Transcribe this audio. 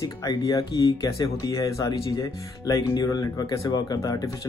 Idea कि कैसे होती है सारी चीज़ें, like neural network कैसे वर्क करता है, आर्टिफिशियल।